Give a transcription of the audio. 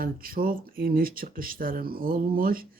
Çok iniş çıkışların olmuş.